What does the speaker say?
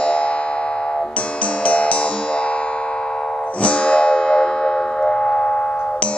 (no speech)